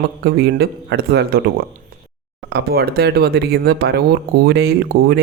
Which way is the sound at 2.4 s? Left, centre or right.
Right.